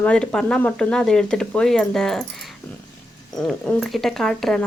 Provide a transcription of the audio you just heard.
மாதிரி பண்ணால் மட்டும்தான் அதை எடுத்துகிட்டு போய் அந்த உங்ககிட்ட காட்டுறேன்.